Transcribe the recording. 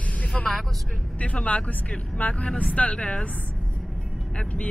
Det er for Marcos skyld. Det er for Marcos skyld. Marco, han er stolt af os, at vi